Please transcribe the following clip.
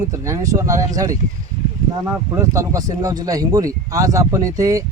मित्र ज्ञानेश्वर नारायण झाडे, राहणार खुडस, तालुका सेनगाव, जिल्हा हिंगोली. आज आपण येथे